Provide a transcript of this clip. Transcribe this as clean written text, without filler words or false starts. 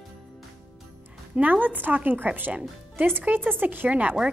Now let's talk encryption. This creates a secure network.